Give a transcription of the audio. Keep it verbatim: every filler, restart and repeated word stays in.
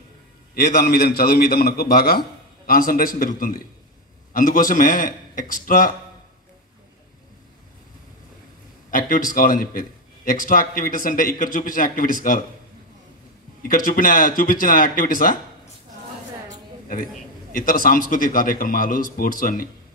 ఏ దాని మీద చదువు మీద మనకు బాగా కాన్సన్ట్రేషన్ పెరుగుతుంది. అందుకోసమే ఎక్స్ట్రా యాక్టివిటీస్ కావాలని చెప్పేది. ఎక్స్ట్రా యాక్టివిటీస్ అంటే ఇక్కడ చూపించిన యాక్టివిటీస్ కాదు, ఇక్కడ చూపిన చూపించిన యాక్టివిటీసా అది ఇతర సాంస్కృతిక కార్యక్రమాలు, స్పోర్ట్స్ అన్నీ.